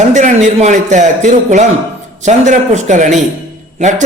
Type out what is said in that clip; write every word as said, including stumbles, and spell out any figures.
சந்திரன் நிர்மாணித்த திருக்குளம் சந்திர புஷ்கரணி. நட்ச.